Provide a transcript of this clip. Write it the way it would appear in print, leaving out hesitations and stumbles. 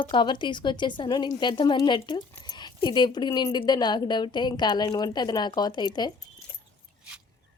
Cover తీసుకొచ్చేసాను నింపేద్దామన్నట్టు. ఇది ఎప్పుడు నిండిద్దో నాకు డౌటే, ఇంకా అలాంటి ఉంటుంది నా కోత అయితే.